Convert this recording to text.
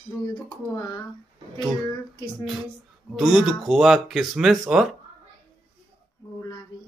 दूध, खोआ, तिल, किशमिश। दूध, खोआ, किशमिश और गोला भी।